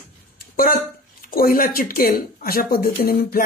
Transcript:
परत कोयला चिटकेल अशा पद्धतीने मी फ्लॅट.